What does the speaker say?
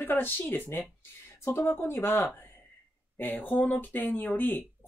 れから C ですね。外箱には、法の規定により、